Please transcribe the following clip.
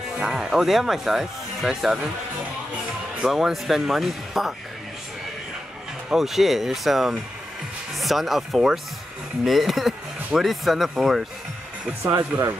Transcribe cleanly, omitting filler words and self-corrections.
Size. Oh, they have my size. Size 7. Do I want to spend money? Fuck. Oh shit, there's some Son of Force mid. What is Son of Force? What size would I